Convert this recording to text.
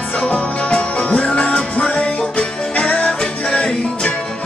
Well, I pray every day.